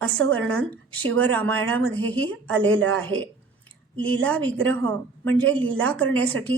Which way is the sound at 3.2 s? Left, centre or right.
Centre.